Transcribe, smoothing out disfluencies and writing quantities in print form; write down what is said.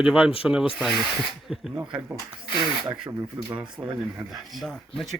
Сподіваємось, що не востаннє. Ну, хай Бог строїть так, щоб ми були благословені надалі. Да. Ми чекаємо.